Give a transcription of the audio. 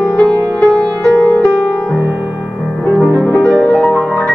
(no speech)